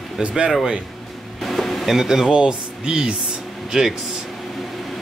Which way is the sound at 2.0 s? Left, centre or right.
Centre.